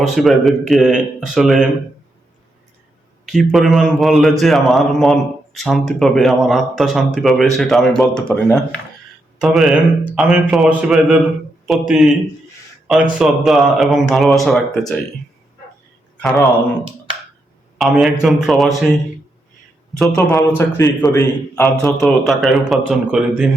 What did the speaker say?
প্রবাসী ভাইদেরকে আসলে কি পরিমাণ বললে যে আমার মন শান্তি পাবে, আমার আত্মা শান্তি পাবে, সেটা আমি বলতে পারি না। তবে আমি প্রবাসী ভাইদের প্রতি অনেক শ্রদ্ধা এবং ভালোবাসা রাখতে চাই, কারণ আমি একজন প্রবাসী। যত ভালো চাকরি করি আর যত টাকায় উপার্জন করি, দিন।